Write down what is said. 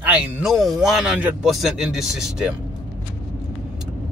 I know 100% in this system.